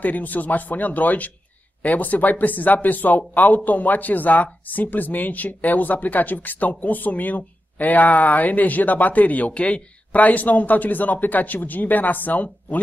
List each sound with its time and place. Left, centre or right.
0.0 s speech: left